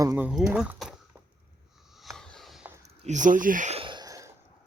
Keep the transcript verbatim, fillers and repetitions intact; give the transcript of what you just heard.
Гарна гума. І ззаді.